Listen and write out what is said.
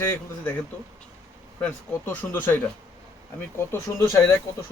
খুলতেছি, দেখেন তো ফ্রেন্ডস কত সুন্দর শাড়িটা, আমি কত সুন্দর শাড়িটা, কত।